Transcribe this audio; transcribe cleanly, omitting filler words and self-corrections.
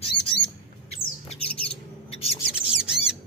(no speech)